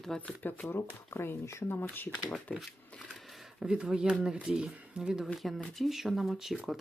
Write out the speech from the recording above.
2025 року в Україні. Що нам очікувати від воєнних дій? Від воєнних дій, що нам очікувати?